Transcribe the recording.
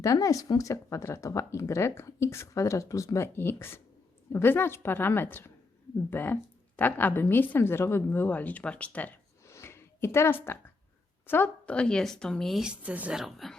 Dana jest funkcja kwadratowa y, x kwadrat plus bx. Wyznacz parametr b, tak aby miejscem zerowym była liczba 4. I teraz tak, co to jest to miejsce zerowe?